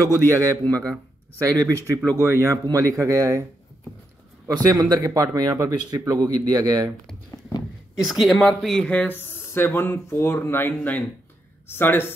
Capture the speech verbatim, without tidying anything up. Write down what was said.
लोगो दिया गया है पूमा का, साइड में भी स्ट्रिप लोगो है, यहाँ पूमा लिखा गया है और सेम अंदर के पार्ट में यहाँ पर भी स्ट्रिप लोगो की दिया गया है। इसकी M R P है seven four nine nine, साढ़े।